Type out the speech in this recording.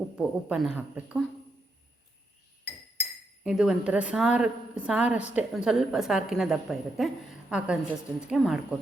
ಉಪ್ಪನ್ನು ಹಾಕಬೇಕು. ಇದು ಒಂಥರ ಸಾರಷ್ಟೇ, ಒಂದು ಸ್ವಲ್ಪ ಸಾರ್ಕಿನ ದಪ್ಪ ಇರುತ್ತೆ, ಆ ಕನ್ಸಿಸ್ಟೆನ್ಸ್ಗೆ ಮಾಡ್ಕೋಬೇಕು.